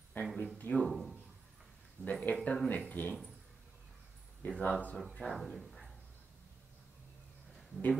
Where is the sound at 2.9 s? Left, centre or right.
Left.